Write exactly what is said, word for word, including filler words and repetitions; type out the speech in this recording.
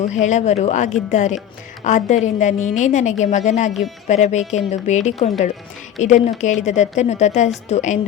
ಹೆಳವರೂ ಆಗಿದ್ದಾರೆ. ಆದ್ದರಿಂದ ನೀನೇ ನನಗೆ ಮಗನಾಗಿ ಬರಬೇಕೆಂದು ಬೇಡಿಕೊಂಡಳು. ಇದನ್ನು ಕೇಳಿದ ದತ್ತನು ತಥಾಸ್ತು ಎಂದು.